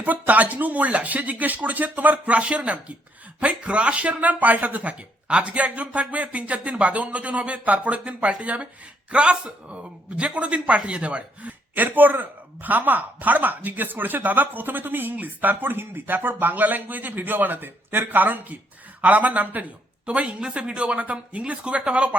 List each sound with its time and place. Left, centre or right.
0.0 s speech: right
11.7 s speech: right